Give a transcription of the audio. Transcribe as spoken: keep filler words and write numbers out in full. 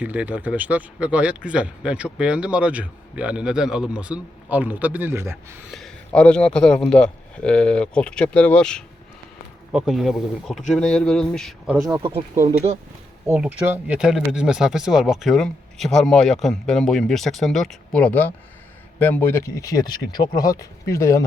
Şekildeydi arkadaşlar ve gayet güzel. Ben çok beğendim aracı. Yani neden alınmasın? Alınır da binilir de. Aracın arka tarafında e, koltuk cepleri var. Bakın yine burada bir koltuk cebine yer verilmiş. Aracın arka koltuklarında da oldukça yeterli bir diz mesafesi var bakıyorum. İki parmağa yakın. Benim boyum bir seksen dört. Burada ben boydaki iki yetişkin çok rahat. Bir de yanına